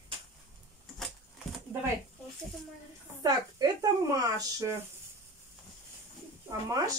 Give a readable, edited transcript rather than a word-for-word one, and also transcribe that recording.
Давай. Так, это Маша. А Маша.